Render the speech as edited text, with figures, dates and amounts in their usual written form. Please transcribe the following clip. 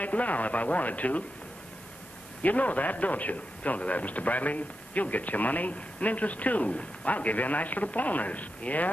Right now, if I wanted to. You know that, don't you? Don't do that, Mr. Bradley. You'll get your money and interest, too. I'll give you a nice little bonus. Yeah?